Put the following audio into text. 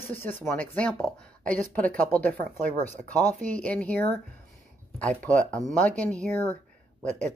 This is just one example. I just put a couple different flavors of coffee in here. I put a mug in here with it.